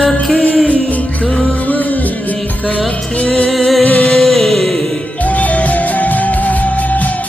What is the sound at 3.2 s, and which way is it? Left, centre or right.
Music, left.